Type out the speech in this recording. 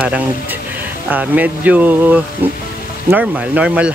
Parang medyo normal.